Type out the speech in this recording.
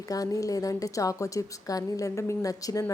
కానీ లేదంటే choco chips కానీ లేదంటే మీకు నచ్చిన.